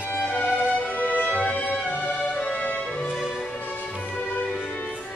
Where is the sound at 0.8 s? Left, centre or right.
Left.